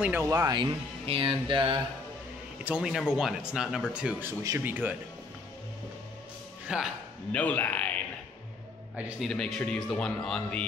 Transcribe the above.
No line, and it's only number one, it's not number two, so we should be good. Ha, no line. I just need to make sure to use the one on the